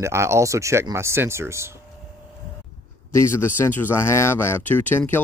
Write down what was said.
I also checked my sensors. These are the sensors I have. I have two 10